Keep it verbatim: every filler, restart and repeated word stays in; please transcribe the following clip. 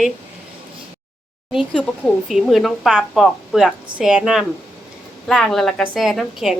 นี่คือบักหุ่งฝีมือน้องปลาปอกเปลือกแช่น้ำ ล้างแล้วแล้วก็แช่น้ำแข็ง